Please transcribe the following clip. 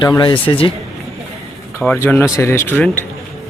আমরা এসেছি খাওয়ার জন্য সে রেস্টুরেন্ট।